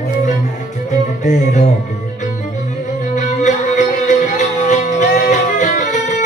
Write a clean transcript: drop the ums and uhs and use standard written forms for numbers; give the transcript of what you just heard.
Bero.